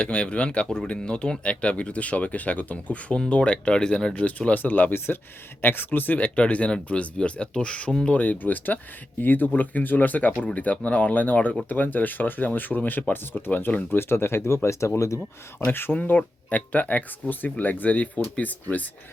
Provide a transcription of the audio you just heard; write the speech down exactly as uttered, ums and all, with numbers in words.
Everyone, কাপড় বিডির নতুন একটা ভিডিওতে সবাইকে স্বাগতম। খুব সুন্দর একটা ডিজাইনের ড্রেস চলে আসছে, লাভিসের এক্সক্লুসিভ একটা ডিজাইনের ড্রেস ভিউয়ার্স। এত সুন্দর এই ড্রেসটা ঈদ উপলক্ষে কিন্তু চলে আসছে কাপড় বিডিতে। আপনারা অনলাইনে অর্ডার করতে পারেন, চাইলে সরাসরি আমাদের শোরুমে এসে পারচেস করতে পারেন। চলেন ড্রেসটা দেখাই দিব, প্রাইসটা বলে দিব। অনেক সুন্দর একটা exclusive luxury four piece dress.